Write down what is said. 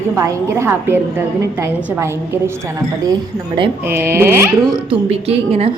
ഭയങ്കര ഹാപ്പി ആയിരുന്നു. അവർക്ക് മിഠായി എന്ന് വെച്ചാൽ ഭയങ്കര ഇഷ്ടമാണ്. അപ്പോൾ അതേ നമ്മുടെ ഡിൻഡ്രു തുമ്പിക്ക് ഇങ്ങനെ